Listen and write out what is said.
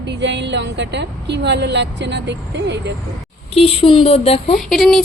Design লঙ্কাটা কি ভালো লাগছে না দেখতে? এই দেখো কি সুন্দর, দেখো। এটা।